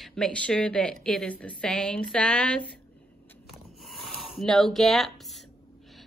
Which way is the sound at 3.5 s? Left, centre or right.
Centre.